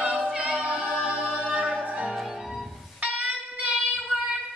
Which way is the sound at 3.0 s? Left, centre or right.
Right.